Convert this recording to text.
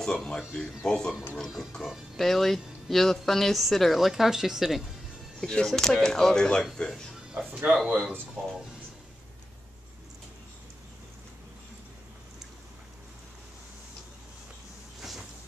Of them like to eat 'em. Both of them are really good cooks. Bailey, you're the funniest sitter. Look how she's sitting. Like she sits like an elephant. They like fish. I forgot what it was called.